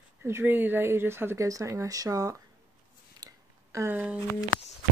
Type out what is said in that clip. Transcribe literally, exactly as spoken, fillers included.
It's really late, I just had to give something a shot. And